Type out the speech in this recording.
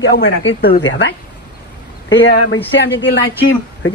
Cái ông này là cái từ rẻ rách. Thì mình xem những cái livestream.